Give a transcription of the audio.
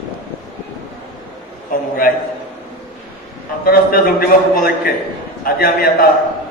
সমূহ ৰাইজ, আন্তঃৰাষ্ট্ৰীয় যোগ দিৱস উপলক্ষে আজি আমি এটা।